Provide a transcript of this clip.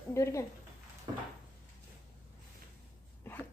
Do it again.